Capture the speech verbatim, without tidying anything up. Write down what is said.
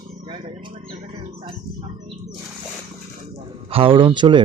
হাওর অঞ্চলের।